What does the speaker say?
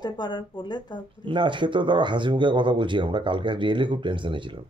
পারার বলে তারপরে। না, আজকে তো ধরো হাসি মুখে কথা বলছি আমরা, কালকে রিয়েলি খুব টেনশনে ছিলাম।